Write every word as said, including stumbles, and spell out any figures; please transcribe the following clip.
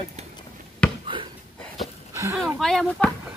Ano, kaya mo pa?